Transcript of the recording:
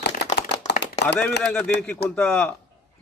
అదేవిధంగా దీనికి కొంత